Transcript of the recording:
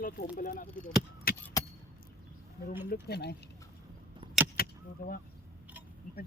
เราถมไปแล้วนะท่านผู้ชม ไม่รู้มันลึกแค่ไหน ดูแต่ว่า มันเป็น